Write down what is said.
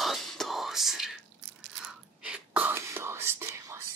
感動する。感動しています。